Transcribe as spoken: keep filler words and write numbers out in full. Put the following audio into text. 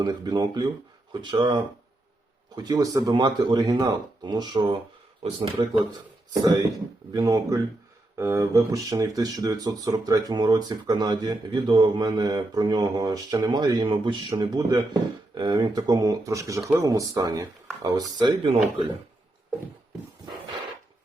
Біноклів, хоча хотілося б мати оригінал, тому що ось, наприклад, цей бінокль, е, випущений в тисяча дев'ятсот сорок третьому році в Канаді. Відео в мене про нього ще немає і, мабуть, що не буде. Е, Він в такому трошки жахливому стані. А ось цей бінокль.